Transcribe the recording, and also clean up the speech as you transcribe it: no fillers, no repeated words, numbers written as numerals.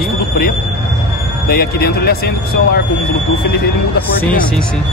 Tudo preto. Daí aqui dentro ele acende com o celular, com o Bluetooth ele muda a cor aqui dentro. Sim.